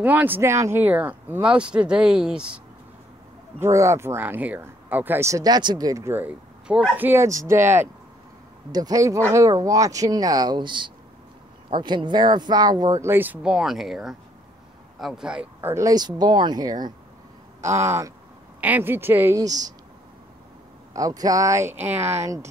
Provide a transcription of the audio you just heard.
Ones down here, most of these grew up around here. Okay, so that's a good group. Four kids that the people who are watching knows or can verify were at least born here. Okay, or at least born here. Amputees. Okay, and